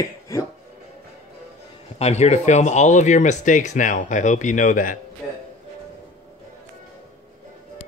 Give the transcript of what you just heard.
Yep. I'm here to film all of your mistakes now. I hope you know that. Good.